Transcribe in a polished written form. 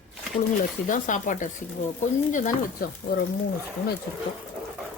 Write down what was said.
புழுங்கல் அரிசி தான் சாப்பாட்டு அரிசிக்கு கொஞ்சம் தானே வச்சோம், ஒரு 3 ஸ்பூன் வச்சுருக்கோம்.